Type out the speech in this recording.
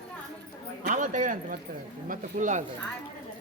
ಆಮೇಲೆ ತೆಗೆದಂತೆ ಮತ್ತೆ ಮತ್ತೆ ಫುಲ್ ಆಗ್ತದೆ.